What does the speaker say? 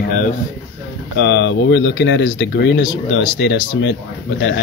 Have. What we're looking at is the green is the state estimate that